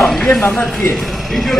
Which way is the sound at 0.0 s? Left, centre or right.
Centre.